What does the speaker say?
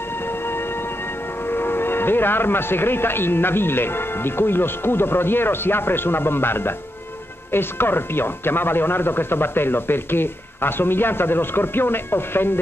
Vera arma segreta il navile, di cui lo scudo prodiero si apre su una bombarda. E Scorpio chiamava Leonardo questo battello perché, a somiglianza dello scorpione, offende